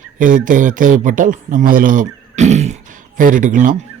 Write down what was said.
இது தேவைப்பட்டால் நம்ம அதில் பயிரிட்டுக்கலாம்.